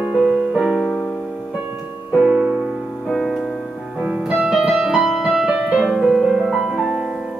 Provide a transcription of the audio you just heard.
(no speech)